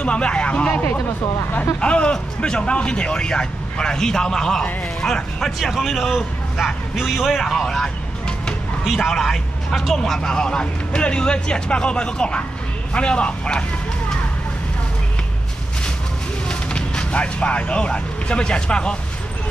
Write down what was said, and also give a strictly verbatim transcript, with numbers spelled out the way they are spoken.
嘛欲爱啊？应该可以这么说吧。好，欲上班我紧提予你来，好来鱼头嘛吼，好来，啊，只讲彼落来鱿鱼花啦吼，来鱼头来，啊讲完嘛吼，来，彼个鱿鱼花只一百箍，莫阁讲啊，按呢好无？好来，来一百就好来，啥物食一百箍？